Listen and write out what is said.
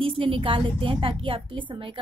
इसलिए निकाल लेते हैं ताकि आपके लिए समय का।